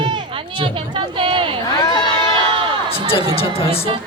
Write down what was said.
아니야, 괜찮대. 진짜 괜찮다 했어?